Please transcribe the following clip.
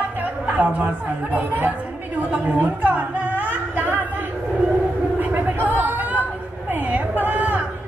ตามมาใส่บาตร เดี๋ยวฉันไปดูตรงนู้นก่อนนะ จ้าจ้า ไปดูของกันหน่อยแหมป้า